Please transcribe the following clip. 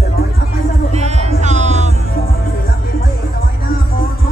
1 สอง